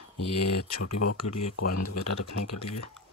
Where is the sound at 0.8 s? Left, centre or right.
Left.